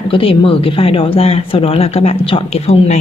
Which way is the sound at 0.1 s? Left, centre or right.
Left.